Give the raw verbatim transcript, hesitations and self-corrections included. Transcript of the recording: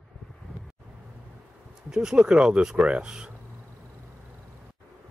Just look at all this grass.